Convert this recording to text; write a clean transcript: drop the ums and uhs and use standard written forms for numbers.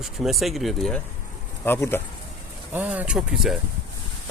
Kuş kümese giriyordu ya. Ha, burada. Aa, çok güzel.